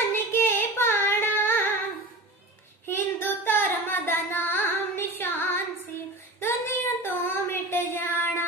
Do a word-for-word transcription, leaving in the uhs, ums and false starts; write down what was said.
के पाना। हिंदू धर्म दा नाम निशान सी दुनिया तो मिट जाना।